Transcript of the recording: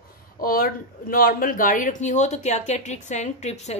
और नॉर्मल गाढ़ी रखनी हो तो क्या क्या tricks and tips.